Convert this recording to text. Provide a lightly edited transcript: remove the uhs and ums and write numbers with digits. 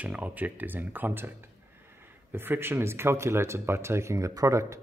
An object is in contact. The friction is calculated by taking the product